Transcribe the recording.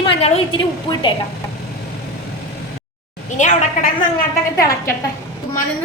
മഞ്ഞളും ഇച്ചിരി ഉപ്പും ഇട്ടേക്കാം. ഇനി അവിടെ കിടന്ന് അങ്ങോട്ടങ്ങ് തിളക്കട്ടെ. ചുമ്മാ.